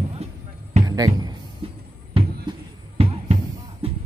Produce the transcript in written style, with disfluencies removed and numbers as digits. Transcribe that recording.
Gandeng.